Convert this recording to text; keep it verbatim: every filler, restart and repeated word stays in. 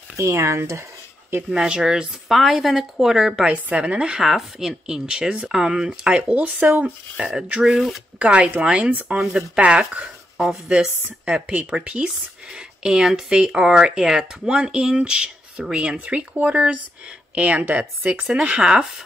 And it measures five and a quarter by seven and a half in inches. Um, I also uh, drew guidelines on the back of this uh, paper piece, and they are at one inch, three and three quarters, and at six and a half.